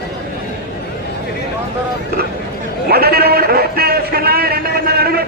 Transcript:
మొదటి రౌండ్ పూర్తి చేసుకున్నాయి. 200 అడుగులు.